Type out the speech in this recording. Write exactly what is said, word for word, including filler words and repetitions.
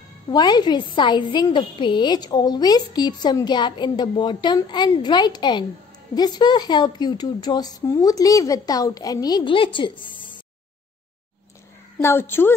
While resizing the page, always keep some gap in the bottom and right end. This will help you to draw smoothly without any glitches. Now choose